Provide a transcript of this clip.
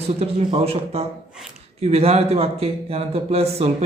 सूत्र तुम्ही पाहू शकता की विधानार्थी वाक्य, त्यानंतर प्लस स्वल्प.